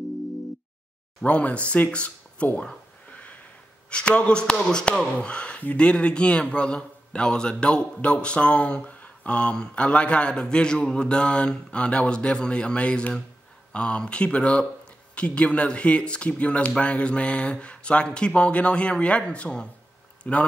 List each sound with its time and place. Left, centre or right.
1.2 s speech: centre
3.9 s a man's voice: centre